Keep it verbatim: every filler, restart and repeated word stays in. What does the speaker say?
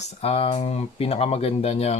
Ang pinakamaganda niya.